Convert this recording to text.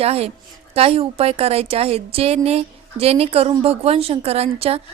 आहे, काही उपाय करायचे आहेत जेणेकरून भगवान शंकरांच्या.